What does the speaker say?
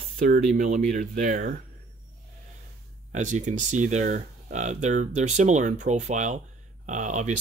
30 millimeter there. As you can see, they're similar in profile. Obviously.